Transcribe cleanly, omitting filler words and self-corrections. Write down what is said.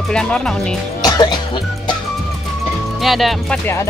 Pilihan warna Uni. Ini ada 4 ya, ada.